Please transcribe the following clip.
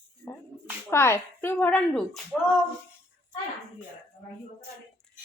काय তুই ভরান ঢুক।